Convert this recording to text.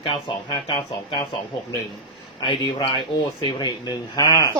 925929261 ID รายโอสิริ15